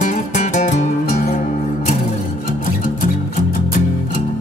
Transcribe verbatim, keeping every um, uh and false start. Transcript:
(no speech)